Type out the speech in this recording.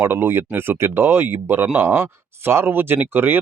ಮಾಡಲು ಯತ್ನಿಸುತ್ತಿದ್ದ ಇಬ್ಬರನ್ನ ಸಾರ್ವಜನಿಕರೇ.